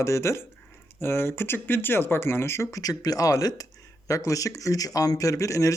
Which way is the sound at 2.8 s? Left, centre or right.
Left.